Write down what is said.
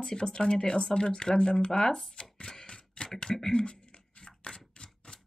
Po stronie tej osoby względem Was.